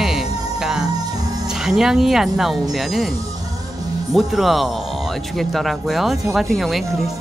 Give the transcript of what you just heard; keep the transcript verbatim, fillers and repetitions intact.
그러니까 잔향이 안 나오면은 못 들어주겠더라고요. 저 같은 경우엔 그랬어요.